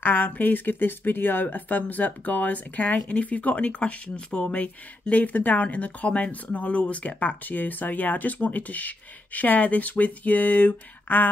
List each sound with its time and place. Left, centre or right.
0.0 s speech: left